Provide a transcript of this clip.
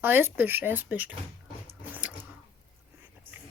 A jest pyszne, jest pyszne.